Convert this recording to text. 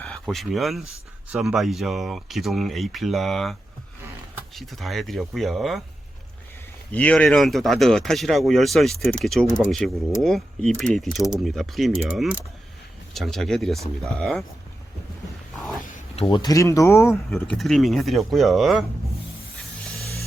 보시면 sun visor, 기둥 A pillar, 시트 다 해드렸고요. 2열에는 또 따뜻하시라고 열선 시트 이렇게 조그 방식으로 인피니티 조그입니다. 프리미엄 장착해 드렸습니다. 도어 trim도 이렇게 trimming 해드렸고요.